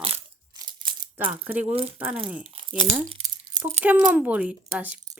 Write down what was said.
자, 그리고 다른 애. 얘는 포켓몬볼이 있다시피.